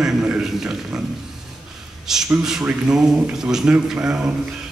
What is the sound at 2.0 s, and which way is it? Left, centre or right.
A man's voice, centre.